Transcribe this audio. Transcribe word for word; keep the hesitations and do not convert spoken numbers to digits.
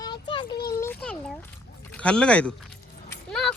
Chocolate मी खाल्लं. खाल्लं काय तू?